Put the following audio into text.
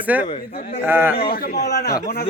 আছে।